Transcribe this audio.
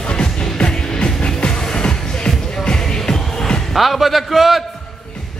4 דקות!